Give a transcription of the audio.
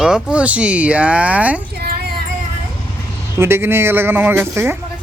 ও পুষি আয়, তুমি ডেকে নিয়ে গেলে কেন আমার কাছ থেকে?